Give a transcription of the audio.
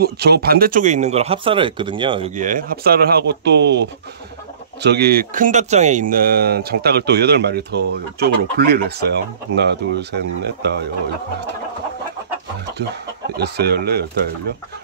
저 반대쪽에 있는 걸 합사를 했거든요. 여기에 합사를 하고 또 저기 큰 닭장에 있는 장닭을 또 8마리 더 이쪽으로 분리를 했어요. 하나, 둘, 셋, 넷, 다, 여, 일곱, 여덟, 하나, 둘, 여섯, 열네, 열다, 열여.